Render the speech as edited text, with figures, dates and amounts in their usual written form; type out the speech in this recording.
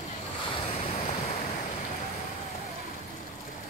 (no speech)